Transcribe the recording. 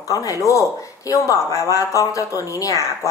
กล้องถ่ายรูปที่อุ้มบอกไปว่ากล้องเจ้าตัวนี้เนี่ยกว่า